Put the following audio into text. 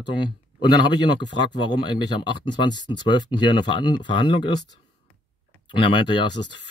Und dann habe ich ihn noch gefragt, warum eigentlich am 28.12. hier eine Verhandlung ist. Und er meinte, ja, es ist